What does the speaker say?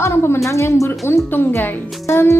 Orang pemenang yang beruntung guys. Dan